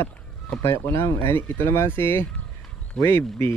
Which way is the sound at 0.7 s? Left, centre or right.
Left.